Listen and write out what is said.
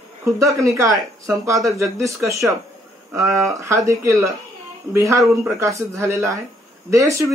खुद्दक निकाय, संपादक जगदीश कश्यप, हा देखील बिहारहून प्रकाशित झालेला आहे. देश.